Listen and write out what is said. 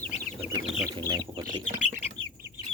ส่วนตัวอื่นก็แข็งแรงปกติ